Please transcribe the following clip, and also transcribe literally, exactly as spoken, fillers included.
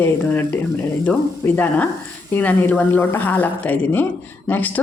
ಇದು ಇದು ವಿಧಾನ. ಈಗ ನಾನು ಇಲ್ಲಿ ಒಂದು ಲೋಟ ಹಾಲು ಹಾಕ್ತಾಯಿದ್ದೀನಿ. ನೆಕ್ಸ್ಟು.